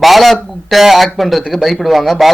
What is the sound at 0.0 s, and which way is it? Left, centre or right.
Speech, centre.